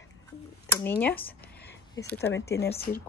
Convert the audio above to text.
De niñas. Este también tiene el círculo.